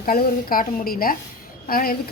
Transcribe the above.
கழுவுறது காட்ட முடியல, அதனால் எடுத்து.